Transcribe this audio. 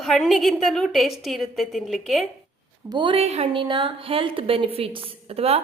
ಹಣ್ಣಿಗಿಂತಲೂ tasty ಇರುತ್ತೆ ತಿನ್ಲಿಕ್ಕೆ. ಬೋರೆ ಹಣ್ಣಿನ ಹೆಲ್ತ್ ಬೆನಿಫಿಟ್ಸ್ ಅಥವಾ.